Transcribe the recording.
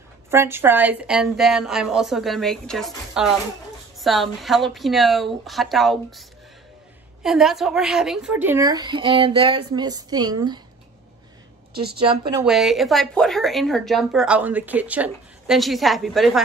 French fries, and then I'm also gonna make just some jalapeno hot dogs. And that's what we're having for dinner. And there's Miss Thing just jumping away. If I put her in her jumper out in the kitchen, then she's happy. But if I